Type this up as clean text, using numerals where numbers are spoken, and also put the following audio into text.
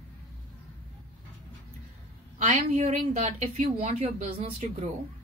I am hearing that if you want your business to grow,